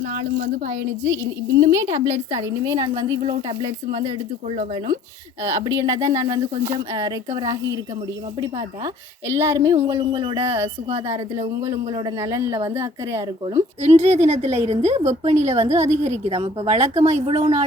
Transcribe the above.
நாளும் வந்து பயணித்து இன்னுமே டேப்லெட்ஸ் தான். இன்னுமே நான் வந்து இவ்வளோ டேப்லெட்ஸும் வந்து எடுத்துக்கொள்ள வேணும். அப்படி தான் நான் வந்து கொஞ்சம் ரெக்கவர் ஆகி இருக்க முடியும். அப்படி பார்த்தா எல்லாருமே உங்களோட சுகாதாரத்தில் உங்களோட நலனில் வந்து அக்கறையாக இருக்கணும். இன்றைய தினத்தில் இருந்து வெப்பநிலை வந்து அதிகரிக்குதாம். இப்போ வழக்கமாக இவ்வளோ நாள்.